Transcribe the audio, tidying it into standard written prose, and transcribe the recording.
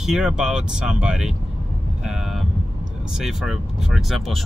Hear about somebody, say for example,